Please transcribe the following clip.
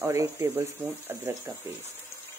और 1 टेबलस्पून अदरक का पेस्ट।